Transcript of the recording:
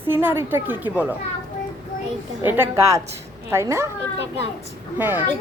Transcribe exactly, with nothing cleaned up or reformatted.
সিনারিটা কি কি বলো? এটা গাছ, তাই না? এটা গাছ। হ্যাঁ।